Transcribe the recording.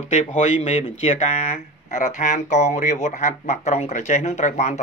ទេពហ៊ុយមេបញ្ជាការរដ្ឋានកងរាជអាវុធហត្ថបាទក្រុងក្រចេះនឹងត្រូវបាន។